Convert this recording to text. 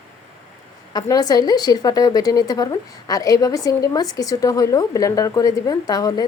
আপনারা চাইলে শিলপাটায়ও বেটে নিতে পারবেন। আর এইভাবে চিংড়ি মাছ কিছুটা হইলেও ব্লেন্ডার করে দিবেন, তাহলে।